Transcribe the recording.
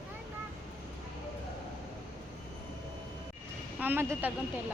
ಮಾಮದ್ದು ತಗೊಂತಿಲ್ಲ.